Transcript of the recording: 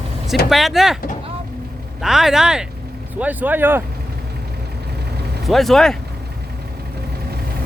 18เนี่ย ได้ได้สวยสวยอยู่ สวยสวย。